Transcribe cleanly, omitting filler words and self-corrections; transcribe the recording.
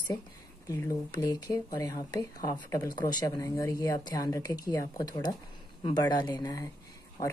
से लूप लेके और यहाँ पे half double crochet बनाएंगे। और ये आप ध्यान रखें कि आपको थोड़ा बड़ा लेना है। और।